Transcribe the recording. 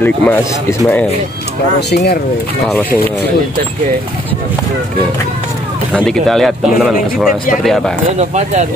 Milik Mas Ismail. Kalau singer. Kalau singer. Oke. Nanti kita lihat teman-teman keseruan seperti apa.